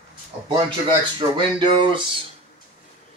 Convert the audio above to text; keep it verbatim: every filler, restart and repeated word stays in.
A bunch of extra windows.